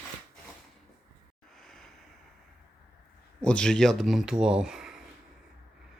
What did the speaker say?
Отже, я демонтував.